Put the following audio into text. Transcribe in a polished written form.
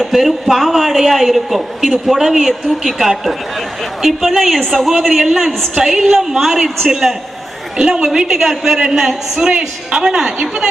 பெரும் பாவாடையா இருக்கும், இது புடவைய தூக்கி காட்டும். இப்பெல்லாம் என் சகோதரி எல்லாம் ஸ்டைல்ல மாறிடுச்சு. இல்ல உங்க வீட்டுக்கார் பேர் என்ன? சுரேஷ். அவனா? இப்பதான்.